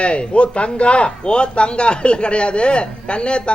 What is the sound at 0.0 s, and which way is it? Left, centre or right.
Speech, left.